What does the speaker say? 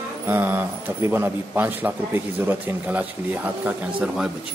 तकरीबन अभी 5 लाख रुपए की ज़रूरत है इनका इलाज के लिए। हाथ का कैंसर हुआ है बच्ची।